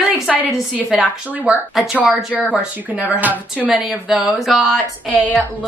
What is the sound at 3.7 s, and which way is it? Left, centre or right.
Speech, centre.